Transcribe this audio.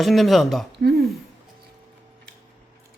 맛있는 냄새 난다.